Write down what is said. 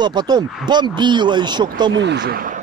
Потом бомбила еще к тому же.